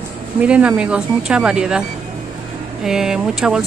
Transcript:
Miren, amigos, mucha variedad. Mucha bolsa.